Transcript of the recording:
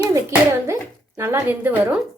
இந்த கீரை வந்து நல்லா வெந்து வரும்.